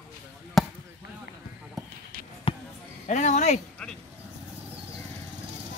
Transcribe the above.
రెడీనా మనోయ్?